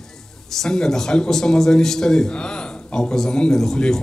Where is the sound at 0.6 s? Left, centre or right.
Centre.